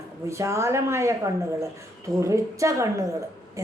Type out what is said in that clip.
വിശാലമായ കണ്ണുകൾ, തുറിച്ച കണ്ണുകൾ.